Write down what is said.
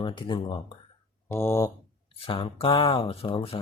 วันที่ 1 ออก 6 3 9 2 3